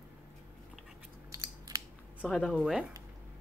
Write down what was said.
So هذا هو.